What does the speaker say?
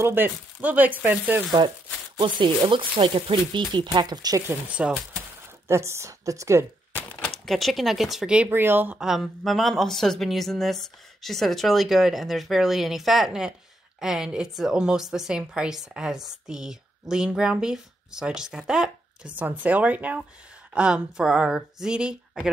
A little bit expensive, but we'll see. It looks like a pretty beefy pack of chicken, so that's good. Got chicken nuggets for Gabriel. My mom also has been using this. She said it's really good and there's barely any fat in it, and it's almost the same price as the lean ground beef. So I just got that because it's on sale right now for our ziti.